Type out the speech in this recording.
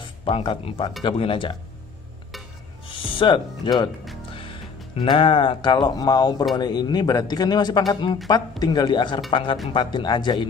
Pangkat 4, gabungin aja. Set, lanjut. Nah, kalau mau perbandingan ini berarti kan ini masih pangkat 4, tinggal di akar pangkat 4-in aja.